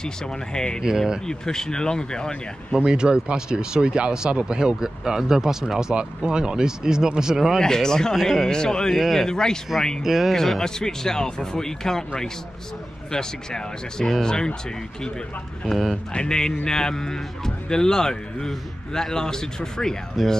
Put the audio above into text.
See someone ahead, you're pushing along a bit, aren't you? When we drove past you, we saw you get out of the saddle up a hill and go past me, and I was like, well, hang on, he's not messing around here. Like, so you sort of, the race brain. Because I switched that off. I thought you can't race first 6 hours. That's it. Zone 2, keep it. And then the low, that lasted for 3 hours.